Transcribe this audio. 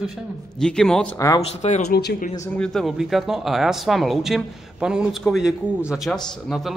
Všem. Díky moc a já už se tady rozloučím, klidně se můžete oblíkat, no a já s váma loučím. Panu Nuckovi děkuju za čas na tenhle.